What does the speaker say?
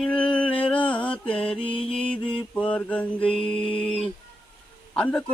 நேரா தெரியுது பார்கங்கை. அந்த.